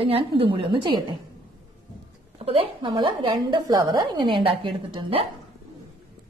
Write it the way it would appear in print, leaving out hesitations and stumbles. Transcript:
ഞാൻ ഇതും കൂടി ഒന്ന് ചെയ്യട്ടെ. അപ്പൊ ദേ നമ്മള് രണ്ട് ഫ്ലവർ ഇങ്ങനെ ഉണ്ടാക്കിയെടുത്തിട്ടുണ്ട്.